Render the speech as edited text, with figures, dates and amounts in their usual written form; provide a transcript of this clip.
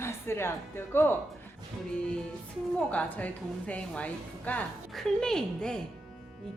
크리스마스를 앞두고 우리 숙모가, 저희 동생 와이프가 clay인데 이